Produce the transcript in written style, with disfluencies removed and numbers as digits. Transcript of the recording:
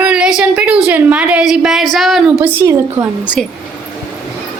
Lesson પડ્યું છે ને મારે હજી બહાર જવાનું, પછી લખવાનું છે.